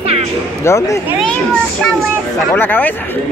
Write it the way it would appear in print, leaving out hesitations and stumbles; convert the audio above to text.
¿De dónde? ¿Sacó la cabeza?